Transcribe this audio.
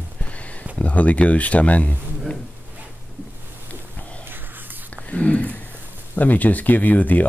and the Holy Ghost. Amen. Amen. Let me just give you the